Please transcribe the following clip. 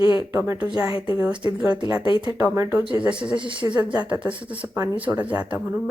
Tomato जे आहे ते व्यवस्थित गळतील. आता इथे टोमॅटो जे जसे जसे शिजत जातात तसं तसं पाणी सोडत जातं, म्हणून.